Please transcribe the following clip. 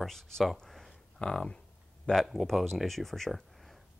So that will pose an issue for sure.